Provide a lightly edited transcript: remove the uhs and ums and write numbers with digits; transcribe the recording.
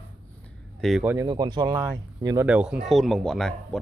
Thì có những cái con chó lai nhưng nó đều không khôn bằng bọn này. Bọn.